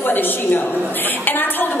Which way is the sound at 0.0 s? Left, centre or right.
Left.